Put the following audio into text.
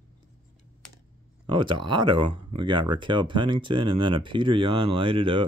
Oh, it's an auto. We got Raquel Pennington and then a Petr Yan lighted up.